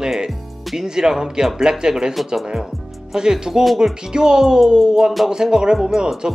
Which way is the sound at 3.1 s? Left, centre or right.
Right.